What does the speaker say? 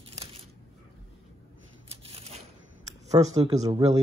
First Look is a really